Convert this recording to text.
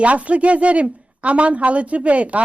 Yaslı gezerim. Aman halıcı bey.